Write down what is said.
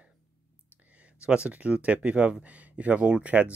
So that's a little tip. If you have old sheds